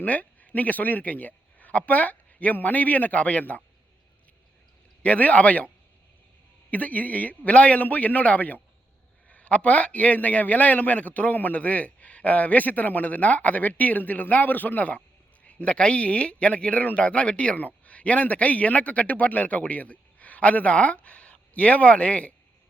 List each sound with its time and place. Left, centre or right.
0.0 s speech: left
5.0 s a man's voice: left
6.7 s a man's voice: left